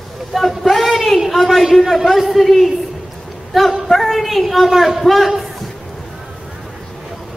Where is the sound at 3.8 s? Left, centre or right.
Centre.